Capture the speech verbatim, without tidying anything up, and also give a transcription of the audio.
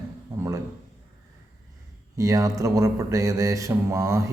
നമ്മൾ യാത്ര പുറപ്പെട്ട് ഏകദേശം മാഹി.